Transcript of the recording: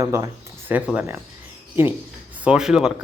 എന്താ പറയുക, സേഫ് തന്നെയാണ്. ഇനി സോഷ്യൽ വർക്ക്.